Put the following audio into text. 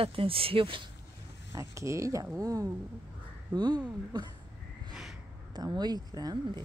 Atención. Aquella, está muy grande.